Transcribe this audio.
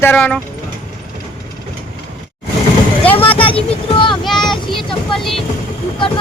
ઉતારવાનો. જય માતાજી મિત્રો, અમે આયા છીએ ચપ્પલની દુકાનમાં.